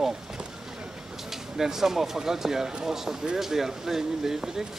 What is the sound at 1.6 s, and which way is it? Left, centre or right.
Speech, centre.